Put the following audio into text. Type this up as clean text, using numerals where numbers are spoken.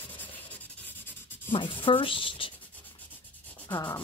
My first